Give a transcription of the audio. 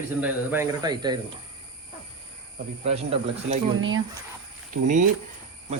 മേടിച്ചിട്ടുണ്ടായിരുന്നു. അത് ഭയങ്കര ടൈറ്റ് ആയിരുന്നു. അപ്പോൾ ഇപ്രാവശ്യം ഡബിൾ എക്സലാക്കി. തുണിയോ? തുണി.